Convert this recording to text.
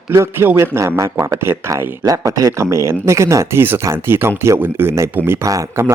เลือกเที่ยวเวียดนามมากกว่าประเทศไทย และประเทศเขมร ในขณะที่สถานที่ท่องเที่ยวอื่นๆในภูมิภาคกำลัง